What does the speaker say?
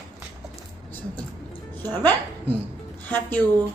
Seven. Seven? Have you